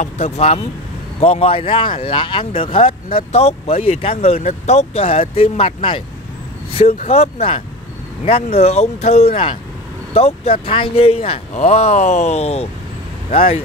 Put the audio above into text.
Thực phẩm. Còn ngoài ra là ăn được hết, nó tốt bởi vì cá ngừ nó tốt cho hệ tim mạch này, xương khớp nè, ngăn ngừa ung thư nè, tốt cho thai nhi nè. Ồ, đây.